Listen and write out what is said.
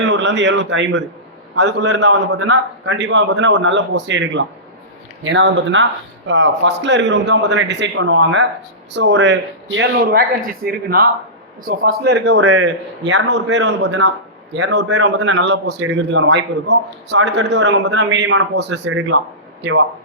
700லேருந்து 750 அதுக்குள்ளே இருந்தால் வந்து பார்த்தீங்கன்னா கண்டிப்பாக வந்து பார்த்தீங்கன்னா ஒரு நல்ல போஸ்ட்டே எடுக்கலாம். ஏன்னா வந்து பார்த்தீங்கன்னா ஃபஸ்ட்டில் இருக்கிறவங்க தான் பார்த்தீங்கன்னா டிசைட் பண்ணுவாங்க. ஸோ ஒரு 700 வேகன்சிஸ் இருக்குன்னா, ஸோ ஃபஸ்ட்டில் இருக்க ஒரு 200 பேர் வந்து பார்த்தீங்கன்னா 200 பேர் வந்து பார்த்தீங்கன்னா நல்ல போஸ்ட் எடுக்கிறதுக்கான வாய்ப்பு இருக்கும். ஸோ அடுத்தடுத்து வரவங்க பார்த்தீங்கன்னா மீடியமான போஸ்டர்ஸ் எடுக்கலாம். ஓகேவா?